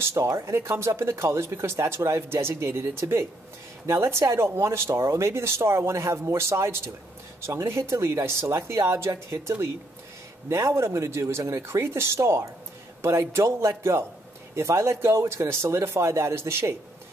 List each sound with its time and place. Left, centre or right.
0.0 s speech: right